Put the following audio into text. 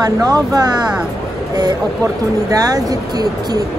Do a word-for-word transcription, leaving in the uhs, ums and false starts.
Uma nova eh, oportunidade que, que,